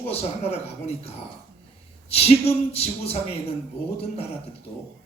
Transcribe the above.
추워서 한 나라 가보니까 지금 지구상에 있는 모든 나라들도.